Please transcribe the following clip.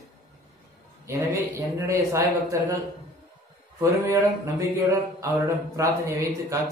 எனவே என்னுடைய சாய் பக்தர்கள் பொறுமையுடன் நம்பிக்கையுடன் அவரிடம் பிரார்த்தனை வைத்து காத்து.